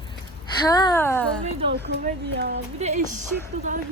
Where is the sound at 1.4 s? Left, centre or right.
Centre.